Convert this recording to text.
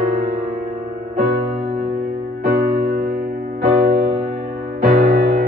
(no speech)